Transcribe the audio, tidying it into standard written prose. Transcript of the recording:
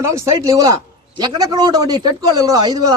సైట్లు ఇవ్వలా. ఎక్కడెక్కడ ఉన్నటువంటి టిడ్కోళ్ళు 5,000.